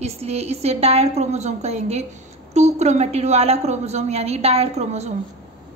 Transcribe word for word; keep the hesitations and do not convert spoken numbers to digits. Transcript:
इसलिए इसे died chromosome कहेंगे। टू क्रोमेटिड वाला क्रोमोसोम यानी डायड क्रोमोसोम।